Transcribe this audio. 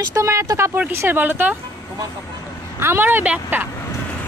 তোমার এত কাপড় কিসের বলো তো? আমার ওই ব্যাগটা।